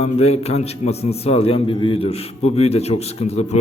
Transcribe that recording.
ve kan çıkmasını sağlayan bir büyüdür. Bu büyü de çok sıkıntılı.